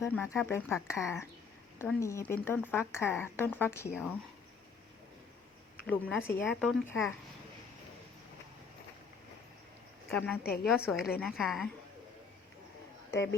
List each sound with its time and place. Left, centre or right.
0.0 s speech: centre
5.8 s speech: centre
10.1 s speech: centre
10.4 s a woman's voice: left
10.7 s speech: centre